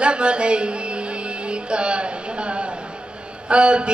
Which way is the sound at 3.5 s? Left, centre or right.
Right.